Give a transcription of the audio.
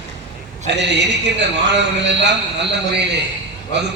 அதில் இருக்கின்ற மாணவர்கள் எல்லாம் நல்ல முறையிலே வகுப்பு.